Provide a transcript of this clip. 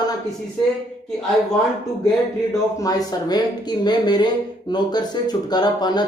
किसी से कि I want to get rid of my servant, कि मैं मेरे नौकर से छुटकारा पाना।